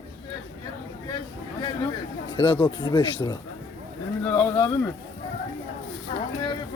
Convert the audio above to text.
Kiraz 35 lira. 20 lira al abi mi?